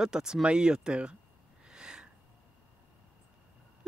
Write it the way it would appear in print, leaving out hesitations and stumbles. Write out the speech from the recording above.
עצמאי יותר.